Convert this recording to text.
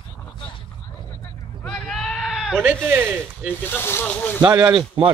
Ponete el que está filmado. Dale, dale, Omar.